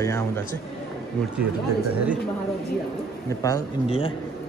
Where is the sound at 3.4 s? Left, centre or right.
Centre.